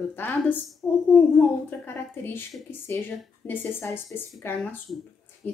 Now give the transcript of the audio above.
Dotadas ou com alguma outra característica que seja necessário especificar no assunto.